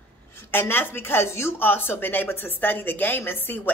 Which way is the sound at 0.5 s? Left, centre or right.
Left.